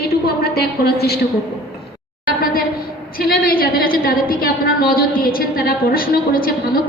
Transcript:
এইটুকু আমরা ত্যাগ করার চেষ্টা করব। আপনাদের ছেলে মেয়ে যাদের আছে তাদের দিকে আপনারা নজর দিয়েছেন, তারা পড়াশোনা করেছে, ভালো।